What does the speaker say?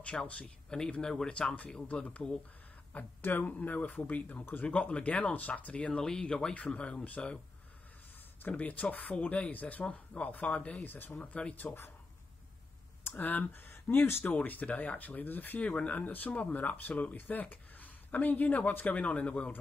Chelsea, and even though we're at Anfield, Liverpool, I don't know if we'll beat them because we've got them again on Saturday in the league away from home. So it's going to be a tough 4 days, this one. Well, 5 days, this one. Very tough. News stories today, actually. There's a few, and some of them are absolutely thick. I mean, you know what's going on in the world.